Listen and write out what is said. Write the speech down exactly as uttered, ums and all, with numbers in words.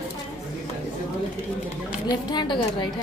Left hand కాదు, right.